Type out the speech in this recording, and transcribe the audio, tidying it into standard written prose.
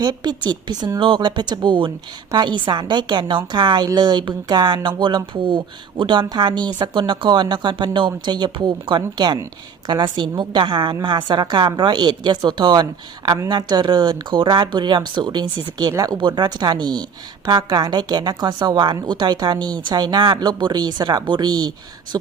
เพชร พิจิตร พิษณุโลก และเพชรบูรณ์ ภาคอีสานได้แก่หนองคาย เลย บึงกาฬ หนองบัวลำพู อุดรธานี สกลนคร นครพนม ชัยภูมิ ขอนแก่น กาฬสินธุ์ มุกดาหาร มหาสารคาม ร้อยเอ็ด ยโสธร อำนาจเจริญ โคราช บุรีรัมย์ สุรินทร์ ศรีสะเกษ และอุบลราชธานี ภาคกลางได้แก่นครสวรรค์ อุทัยธานี ชัยนาท ลพบุรี สระบุรี สุ